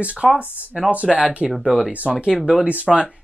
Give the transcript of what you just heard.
Costs and also to add capabilities. So on the capabilities front,